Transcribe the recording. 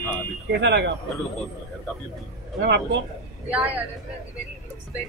हाँ, कैसा लगा आपको? मेरे को तो बहुत अच्छा लगा काफी। मैम आपको? Yeah, definitely. Very looks very.